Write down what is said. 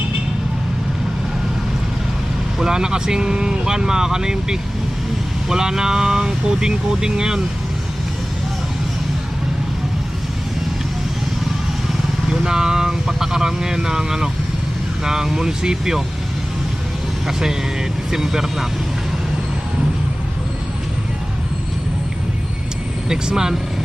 Wala na kasing kan mga kanoypi. Wala nang coding-coding ngayon. Yun ang patakaran ngayon ng ano, ng munisipyo. Kasi December na. Next month,